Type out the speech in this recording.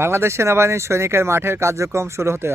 বাংলাদেশ সেনাবাহিনীর সৈনিকের মাঠের কার্যক্রম শুরু হতে।